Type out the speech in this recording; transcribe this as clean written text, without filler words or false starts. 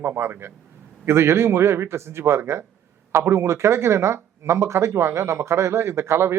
மாறுங்க. இதை எளிய முறையாக வீட்டில் செஞ்சு பாருங்க. அப்படி உங்களுக்கு கிடைக்கலன்னா நம்ம கடைக்கு வாங்க. நம்ம கடையில் இந்த கலவையை.